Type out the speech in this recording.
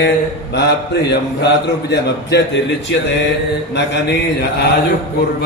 न प्रियं भ्रातृव्यमभ्यतिरिच्यते न कनीय आयुः।